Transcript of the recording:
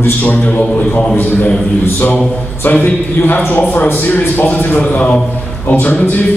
Destroying their local economies in their views. So I think you have to offer a serious positive alternative.